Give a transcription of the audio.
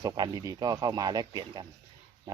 สบการณ์ดีๆ ก็เข้ามาแลกเปลี่ยนกัน